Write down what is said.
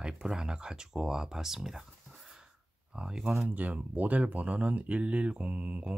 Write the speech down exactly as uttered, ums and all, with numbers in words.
나이프를 하나 가지고 와 봤습니다. 아, 이거는 이제 모델 번호는 일일공공.